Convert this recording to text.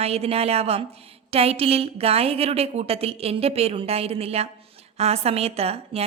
ആയതിനാലാവാം ടൈറ്റിലിൽ ഗായകരുടെ കൂട്ടത്തിൽ എന്റെ പേരുണ്ടായിരുന്നില്ല. ആ സമയത്ത് ഞാൻ